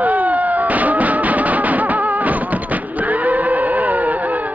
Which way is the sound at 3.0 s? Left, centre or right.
Right.